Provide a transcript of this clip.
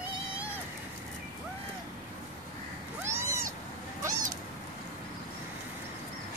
(no speech)